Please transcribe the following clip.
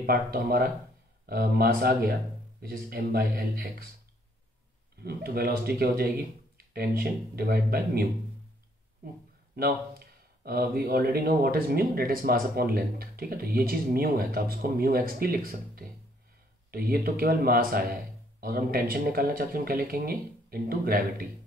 Part तो हमारा मास आ गया which is m by L x। तो वेलोसिटी क्या हो जाएगी? Tension divide by mu। Now we already know what is mu, that is mass upon length, ठीक है। तो ये चीज़ म्यू है तो आप इसको म्यू एक्स भी लिख सकते हैं। तो ये तो केवल मास आया है, और हम टेंशन निकालना चाहते हैं हम क्या लिखेंगे? Into gravity.